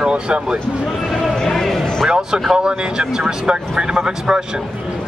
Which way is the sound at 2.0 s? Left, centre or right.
Right.